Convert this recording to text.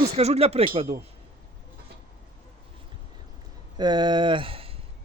Скажу для прикладу.